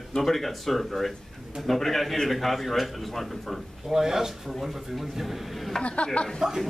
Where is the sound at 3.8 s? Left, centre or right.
Centre.